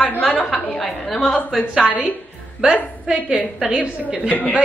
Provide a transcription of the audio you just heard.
ما له حقيقة يعني، أنا ما قصيت شعري، بس هيك تغيير شكل.